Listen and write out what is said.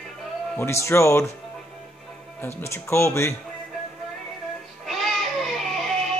Woody Strode as Mr. Colby.